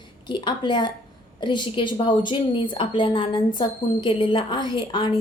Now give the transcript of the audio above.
की आपल्या ऋषिकेश भाऊजींनीच आपल्या नानांचा खून केलेला आहे आणि.